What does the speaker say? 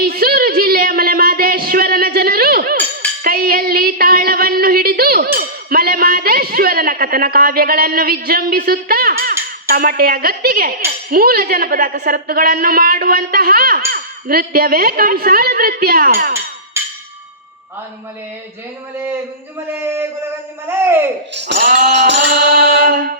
ಮೈಸೂರು ಜಿಲ್ಲೆಯ ಮಲೆಮಹದೇಶ್ವರನ ಜನರು ಕೈಯಲ್ಲಿ ತಾಳವನ್ನು ಹಿಡಿದು ಮಲೆಮಹದೇಶ್ವರನ ಕಥನ ಕಾವ್ಯಗಳನ್ನು ವಿಜೃಂಭಿಸುತ್ತಾ ತಮಟೆಯ ಗತ್ತಿಗೆ ಮೂಲ ಜನಪದ ಕಸರತ್ತುಗಳನ್ನು ಮಾಡುವಂತಹ ನೃತ್ಯವೇ ಕಂಸಾಳ ನೃತ್ಯ. ಆನುಮಲೆ, ಜೇನುಮಲೆ, ಗುಂಜುಮಲೆ, ಗುಲಗಂಜುಮಲೆ.